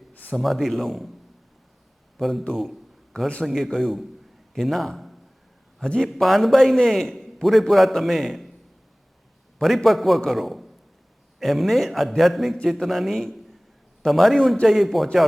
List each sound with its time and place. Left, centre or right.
0.1 s a sound: left
0.3 s a man's voice: centre
2.1 s a man's voice: centre
2.6 s a sound: centre
3.4 s a man's voice: centre
9.6 s a man's voice: centre